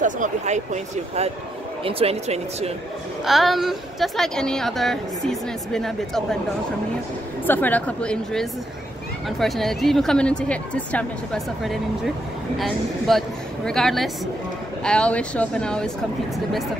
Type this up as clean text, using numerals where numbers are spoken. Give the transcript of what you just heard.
What are some of the high points you've had in 2022? Just like any other season, it's been a bit up and down for me. Suffered a couple injuries, unfortunately. Even coming into this championship, I suffered an injury, but regardless, I always show up and I always compete to the best of